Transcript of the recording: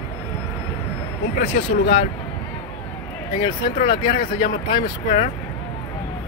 Un precioso lugar en el centro de la tierra que se llama Times Square.